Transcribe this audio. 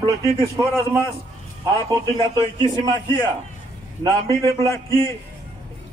Εμπλοκή της χώρας μας από την Νατοική Συμμαχία. Να μην εμπλακεί.